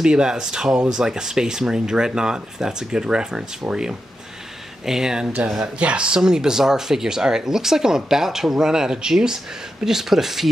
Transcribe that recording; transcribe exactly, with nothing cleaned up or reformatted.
Be about as tall as like a Space Marine Dreadnought, if that's a good reference for you. And uh, yeah, so many bizarre figures. All right, looks like I'm about to run out of juice. Let me just put a few.